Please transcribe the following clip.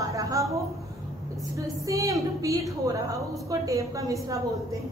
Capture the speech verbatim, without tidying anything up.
रहा हो, same repeat हो रहा हो, उसको टेप का मिसरा बोलते हैं।